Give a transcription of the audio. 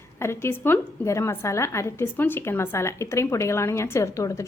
അര ടീസ്പൂൺ ഗരം മസാല, അര teaspoon chicken masala. ഇത്രയും പൊടികളാണ് ഞാൻ ചേർത്ത് കൊടുത്തിട്ടുള്ളത്.